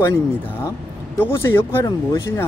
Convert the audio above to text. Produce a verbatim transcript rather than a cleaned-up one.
관입니다. 요것의 역할은 무엇이냐?